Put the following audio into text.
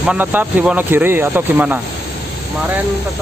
Menetap di Wonogiri atau gimana? Kemarin.